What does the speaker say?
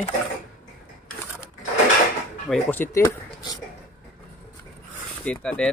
Wire positif. Kita.